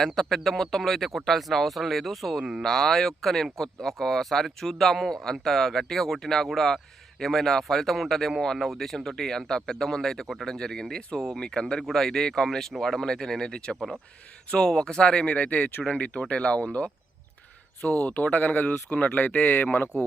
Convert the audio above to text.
అంత పెద్ద మొత్తంలో అయితే కొట్టాల్సిన అవసరం లేదు. సో నా యొక్క నేను ఒకసారి చూద్దాము, అంత గట్టిగా కొట్టినా కూడా ఏమైనా ఫలితం ఉంటుందేమో అన్న ఉద్దేశంతో అంత పెద్ద మందు అయితే కొట్టడం జరిగింది. సో మీకు అందరికి కూడా ఇదే కాంబినేషన్ వాడమని అయితే నేనైతే చెప్పను. సో ఒకసారి మీరైతే చూడండి తోట ఎలా ఉందో. సో తోట కనుక చూసుకున్నట్లయితే మనకు.